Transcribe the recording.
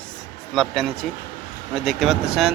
Slab টেনেছি, আপনারা দেখতে পাচ্ছেন।